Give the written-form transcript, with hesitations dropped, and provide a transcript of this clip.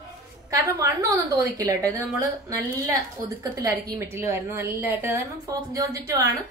കാരണം വണ്ണമൊന്നും തോന്നിക്കില്ല കേട്ടോ. ഇത് നമ്മൾ നല്ല ഒതുക്കത്തിലായിരിക്കും ഈ മെറ്റീരിയൽ വരുന്നത് നല്ലതായിട്ട്. കാരണം ഫോക്സ് ജോർജറ്റും ആണ്.